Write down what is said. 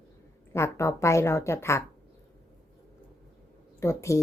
หลักต่อไปเราจะถัก ตัว T